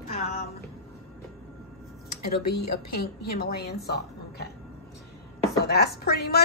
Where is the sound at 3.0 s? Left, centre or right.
Left.